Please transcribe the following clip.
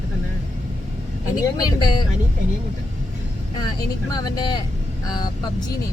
എനിഗ്മയുണ്ട്. Enigma അവന്റെ PUBG.